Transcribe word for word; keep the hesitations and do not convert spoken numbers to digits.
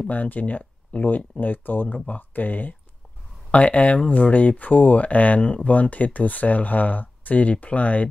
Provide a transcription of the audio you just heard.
បានជាអ្នកលួចនៅកូនរបស់គេ I am very poor and wanted to sell her, she replied.